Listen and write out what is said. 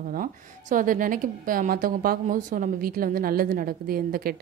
தான். ஸோ அதை நினைக்க மற்றவங்க பார்க்கும்போது, ஸோ நம்ம வீட்டில் வந்து நல்லது நடக்குது, எந்த கெட்ட.